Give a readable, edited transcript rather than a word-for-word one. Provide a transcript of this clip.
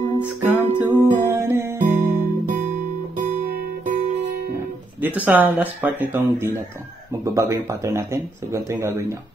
Has come to an end. Dito sa last part nitong D na to, magbabago yung pattern natin. So, ganito yung gagawin nyo.